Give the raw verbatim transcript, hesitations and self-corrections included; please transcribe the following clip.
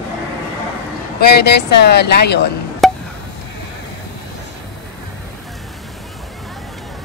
Where there's a lion.